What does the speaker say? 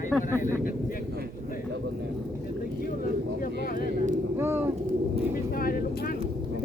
เดี๋ยวเบิ่งแน่ เออ ไม่ใช่เลยลุงพันธุ์